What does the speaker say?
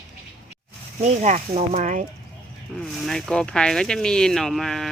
นี่ค่ะ หน่อไม้ ในกอไผ่ก็จะมีหน่อไม้